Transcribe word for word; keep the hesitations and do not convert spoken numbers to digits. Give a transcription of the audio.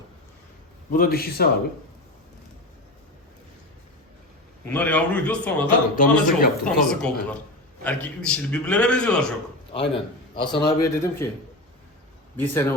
Bu da dişisi abi. Bunlar yavruydu, sonradan Tabii, damızlık anaç oldu, damızlık yaptım, tabii. oldular. Erkekli dişili birbirlerine benziyorlar çok. Aynen. Hasan abiye dedim ki bir sene.